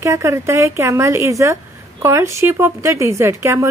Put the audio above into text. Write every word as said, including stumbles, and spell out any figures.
क्या करता है? Camel is a called ship of the desert. Camel.